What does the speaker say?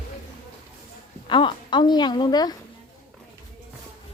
เอาเงี่ยงลงเด้อ